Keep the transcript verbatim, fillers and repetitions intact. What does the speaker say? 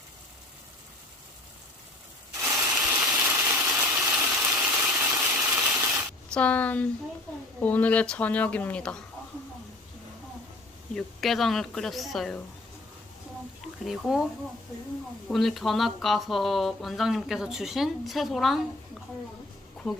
짠! 오늘의 저녁입니다. 육개장을 끓였어요. 그리고 오늘 견학 가서 원장님께서 주신 채소랑 고기.